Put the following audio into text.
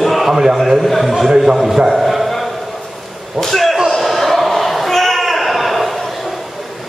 他们两个人举行了一场比赛。